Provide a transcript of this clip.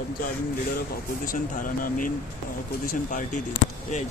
आमचो अजून leader of opposition थाराना, main opposition party ती.